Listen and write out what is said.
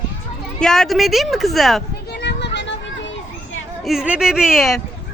Yardım edeyim mi kızım? Gel abla, ben o videoyu izleyeceğim. İzle bebeğim.